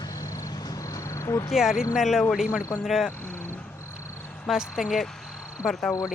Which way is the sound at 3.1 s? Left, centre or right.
Left.